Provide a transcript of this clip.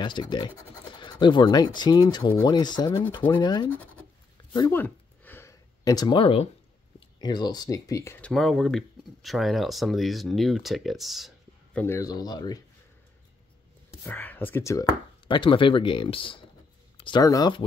Day. Looking for 19, 27, 29, 31. And tomorrow, here's a little sneak peek. Tomorrow we're going to be trying out some of these new tickets from the Arizona Lottery. All right, let's get to it. Back to my favorite games. Starting off